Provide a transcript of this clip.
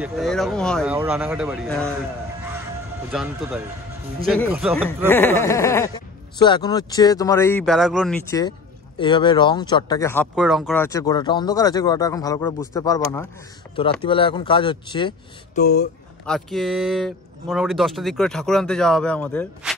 এরকম হয়। ওর রানাঘাটে বাড়ি, হ্যাঁ। জানতো তাই। সো এখন হচ্ছে তোমার এই বেড়াগুলোর নিচে এইভাবে রং চটটাকে হাফ করে রং করা হচ্ছে। গোড়াটা অন্ধকার আছে, গোড়াটা এখন ভালো করে বুঝতে পারবা না। তো রাত্রিবেলা এখন কাজ হচ্ছে। তো আজকে মোটামুটি 10টার দিক করে ঠাকুর আনতে যাওয়া হবে আমাদের।